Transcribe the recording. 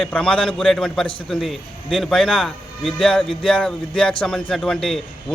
ప్రమాదానికి గురయ్యేటువంటి పరిస్థితి ఉంది. దీనిపైన విద్యకు సంబంధించినటువంటి.